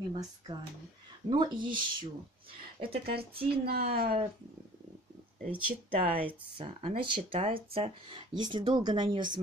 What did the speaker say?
Мазками. Но еще эта картина читается, она читается, если долго на нее смотреть.